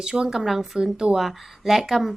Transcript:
ช่วงกำลังฟื้นตัว และกำ